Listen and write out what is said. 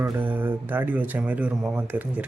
தாடி வச்ச மாதிரி ஒரு முகம் தெரிஞ்சிருக்கு.